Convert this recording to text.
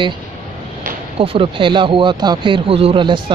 कुफ्र फैला हुआ था। फिर हुज़ूर।